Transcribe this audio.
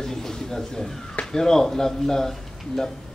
In considerazione. Però la